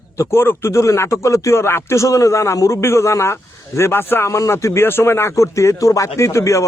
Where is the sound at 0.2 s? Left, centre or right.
Left.